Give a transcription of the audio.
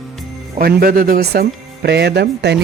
9 ദിവസം പ്രേതം തനി.